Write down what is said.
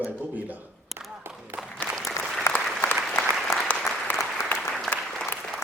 Baibou Ila.